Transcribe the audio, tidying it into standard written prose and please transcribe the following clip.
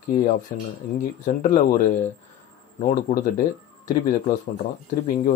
Key option இங்கே சென்டரில் ஒரு நோடு கொடுத்துட்டு திருப்பி இதை க்ளோஸ் பண்ணுறோம். திருப்பி இங்கே.